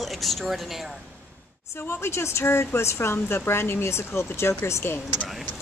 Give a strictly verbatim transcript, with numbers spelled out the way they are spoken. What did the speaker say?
Extraordinaire. So what we just heard was from the brand new musical, The Joker's Game. Right.